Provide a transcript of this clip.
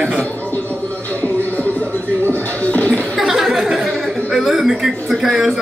They listen to KSI.